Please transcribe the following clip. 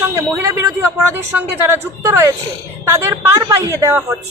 সঙ্গে, মহিলা বিরোধী অপরাধের সঙ্গে যারা যুক্ত রয়েছে তাদের পার পাইয়ে দেওয়া হচ্ছে।